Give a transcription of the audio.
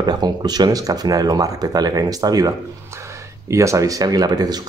Propias conclusiones, que al final es lo más respetable que hay en esta vida. Y ya sabéis, si a alguien le apetece.